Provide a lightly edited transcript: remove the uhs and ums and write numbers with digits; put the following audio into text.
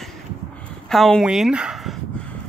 Halloween.